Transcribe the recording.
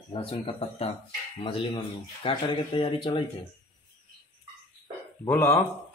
लहसुन का पत्ता। मझली मम्मी का करे के तैयारी चलत है? बोलो।